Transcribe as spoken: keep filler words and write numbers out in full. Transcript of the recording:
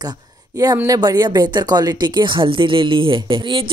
ये हमने बढ़िया बेहतर क्वालिटी की हल्दी ले ली है। ये।